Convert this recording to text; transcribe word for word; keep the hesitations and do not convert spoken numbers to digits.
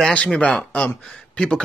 Asking me about um, people.